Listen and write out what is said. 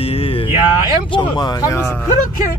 야, M4 정말, 타면서 야. 그렇게.